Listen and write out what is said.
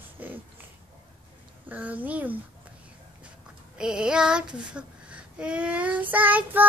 妈咪，要。